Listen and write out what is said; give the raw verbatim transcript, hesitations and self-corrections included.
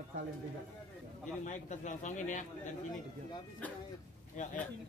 Salim tiga. Jadi mari kita langsungin ya dari sini. Ya, ya.